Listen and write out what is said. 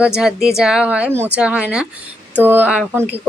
ঝাড় দিয়ে যাওয়া হয়, মোছা হয় না। তো এখন কি।